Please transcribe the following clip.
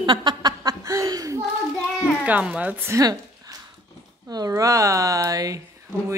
Fall down. Կամաց։ Alright.